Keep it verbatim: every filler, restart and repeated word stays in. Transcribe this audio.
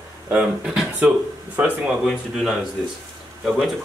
Um, so the first thing we're going to do now is this. We're going to